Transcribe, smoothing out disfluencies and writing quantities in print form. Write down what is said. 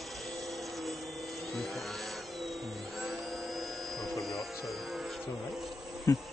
No problem. I forgot, sorry. It's all right.